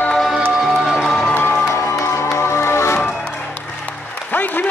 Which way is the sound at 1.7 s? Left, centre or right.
Left.